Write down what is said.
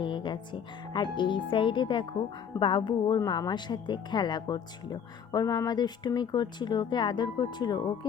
লেগে গেছে। আর এই সাইডে দেখো বাবু ওর মামার সাথে খেলা করছিল, ওর মামা দুষ্টুমি করছিল, ওকে আদর করছিল, ও।